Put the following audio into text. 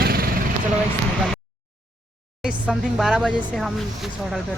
चलो गाइस, निकल। समथिंग 12 बजे से हम इस होटल पे।